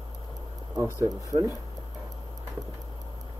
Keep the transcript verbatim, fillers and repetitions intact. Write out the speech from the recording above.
Auf Server fünf.